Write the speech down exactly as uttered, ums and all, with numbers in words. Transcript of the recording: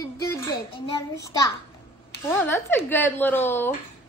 Do this and never stop. Well, that's a good little.